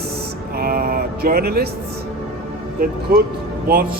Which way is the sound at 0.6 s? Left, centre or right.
Right.